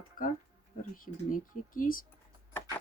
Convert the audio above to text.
Перехідник якийсь.